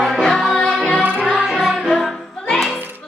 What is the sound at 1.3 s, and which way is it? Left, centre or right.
Music, centre.